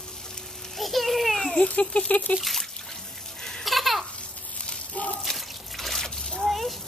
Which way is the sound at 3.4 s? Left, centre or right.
Centre.